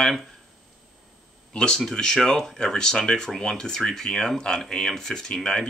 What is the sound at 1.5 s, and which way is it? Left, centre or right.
Speech, centre.